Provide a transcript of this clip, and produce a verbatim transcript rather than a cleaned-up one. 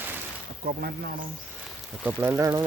അക്വാ പ്ലാന്റിനാണോ? അക്വാ plant ആണോ?